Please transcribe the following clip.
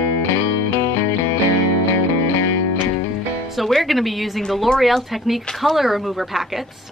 So we're gonna be using the L'Oreal Technique Color Remover packets.